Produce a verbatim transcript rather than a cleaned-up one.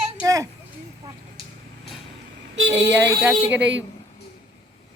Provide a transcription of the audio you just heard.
এই আর এটা হচ্ছে এই।